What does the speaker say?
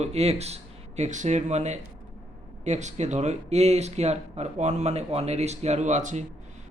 X, এক্সের মানে এক্সকে ধরো এ স্কোয়ার, আর ওয়ান মানে ওয়ানের স্কোয়ারও আছে।